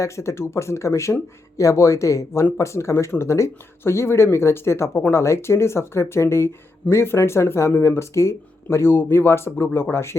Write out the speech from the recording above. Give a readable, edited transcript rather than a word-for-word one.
ల్యాక్స్ అయితే 2% commission, above అయితే 1% commission ఉంటుందండి. సో ఈ వీడియో మీకు నచ్చితే తప్పకుండా లైక్ చేయండి, సబ్స్క్రైబ్ చేయండి. మీ friends and family మెంబర్స్కి మరియు మీ వాట్సాప్ గ్రూప్లో కూడా షేర్.